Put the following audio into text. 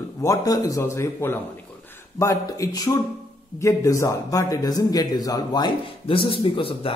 Water is also a polar molecule, but it should get dissolved, but it doesn't get dissolved. Why? This is because of the